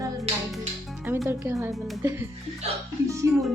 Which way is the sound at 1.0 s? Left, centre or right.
Centre.